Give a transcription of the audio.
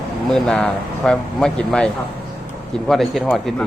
มื้อหน้าค่อยมากินใหม่ ครับ กินพอได้คิดฮอดคิดถึง